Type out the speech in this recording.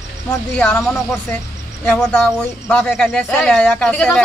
মধ্যে আরামনও করছে। এবার ওই বাপে কাইলে ছেলে একা ছেলে।